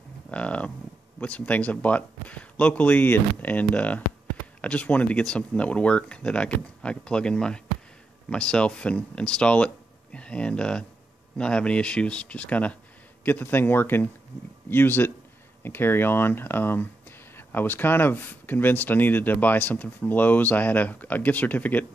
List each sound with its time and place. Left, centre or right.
0.3 s speech: centre